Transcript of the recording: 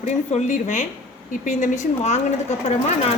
அப்படின்னு சொல்லிடுவேன். இப்போ இந்த மிஷின் வாங்கினதுக்கப்புறமா நான்.